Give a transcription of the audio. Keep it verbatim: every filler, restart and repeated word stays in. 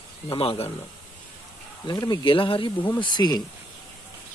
නමා ගන්නවා. ඊළඟට මේ ගෙල හරිය බොහොම සිහින්.